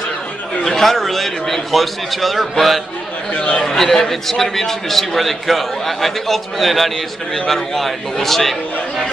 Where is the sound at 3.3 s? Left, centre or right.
Left.